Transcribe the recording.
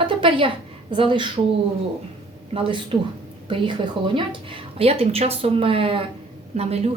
А тепер я залишу на листу пиріг вихолонять, а я тим часом намелю.